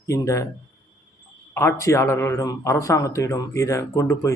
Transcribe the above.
இந்த ஆட்சியாளர்களிடம், அரசாங்கத்திடம் இதை கொண்டு போய்.